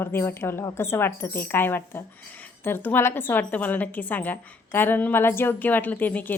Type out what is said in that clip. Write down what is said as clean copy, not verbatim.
नवरदेव ठेवला, कसं वाटतं ते, काय वाटतं? तर तुम्हाला कसं वाटतं मला नक्की सांगा, कारण मला जे योग्य वाटलं ते मी केलं.